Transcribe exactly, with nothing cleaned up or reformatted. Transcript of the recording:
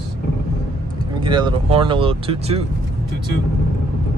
Let me get that little horn, a little toot toot. Toot toot.